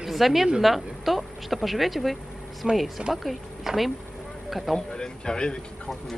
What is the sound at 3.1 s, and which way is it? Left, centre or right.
Speech, centre.